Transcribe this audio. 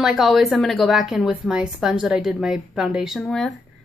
Like always, I'm going to go back in with my sponge that I did my foundation with.